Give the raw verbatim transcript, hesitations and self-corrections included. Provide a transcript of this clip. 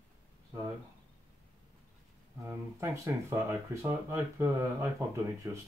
So, um, thanks for the photo, Chris. I, I hope, uh, I hope I've done it justice.